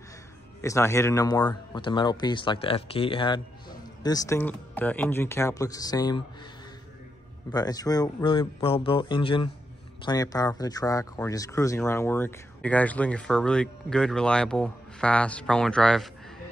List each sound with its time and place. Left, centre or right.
0.6 s speech: centre
7.5 s speech: centre